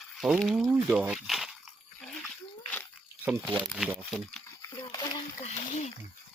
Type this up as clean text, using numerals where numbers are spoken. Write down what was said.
โอ้ย ดอก ส่ำถ้วยดอกเพิ่น ดอกอลังการนี่